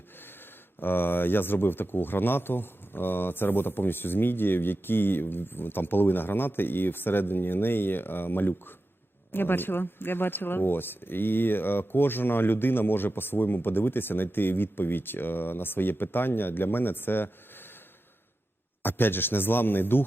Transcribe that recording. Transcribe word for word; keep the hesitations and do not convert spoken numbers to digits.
Е, Я зробив таку гранату. Е, Це робота повністю з міді, в якій в- там половина гранати і всередині неї е, малюк. Я бачила, я бачила. Ось. І е, кожна людина може по-своєму подивитися, знайти відповідь е, на своє питання. Для мене це, опять же ж, незламний дух.